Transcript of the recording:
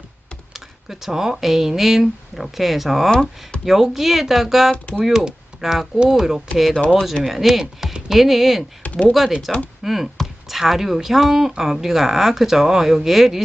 그쵸? A는 이렇게 해서 여기에다가 고요라고 이렇게 넣어주면은 얘는 뭐가 되죠? 자료형, 우리가 그죠? 여기에.